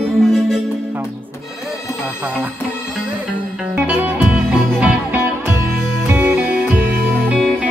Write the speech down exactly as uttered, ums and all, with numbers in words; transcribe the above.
Aha.